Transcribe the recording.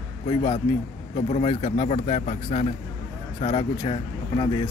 कोई बात नहीं, कंप्रोमाइज़ करना पड़ता है। पाकिस्तान है, सारा कुछ है, अपना देश।